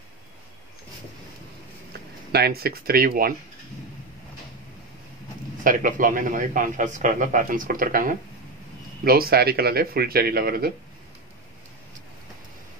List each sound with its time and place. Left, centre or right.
2.3 s speech: right
5.6 s a man's voice: right